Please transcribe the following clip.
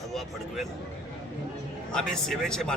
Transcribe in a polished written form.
भगवा फडकवेल. आम्ही सेवेचे.